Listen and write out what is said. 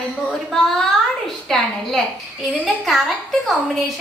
ഒരുപാട് ഇഷ്ടമാണ് അല്ലേ? ഇതിന്റെ കറക്റ്റ് കോമ്പിനേഷൻ.